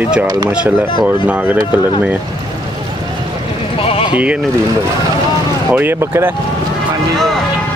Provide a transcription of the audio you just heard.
चाल माशाल्लाह और नागरे कलर में है। ठीक है नदीम भाई। और ये बकरा है? हाँ जी।